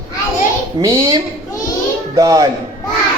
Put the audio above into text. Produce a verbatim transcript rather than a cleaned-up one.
മീം, dal.